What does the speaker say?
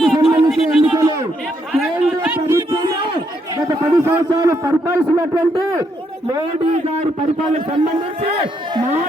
సంబంధించిన ఎన్నికలు కేంద్ర ప్రభుత్వము గత 10 సంవత్సరాలు పరిపాలిస్తున్నటువంటి మోడీ గారి పరిపాలనకు సంబంధించి మా.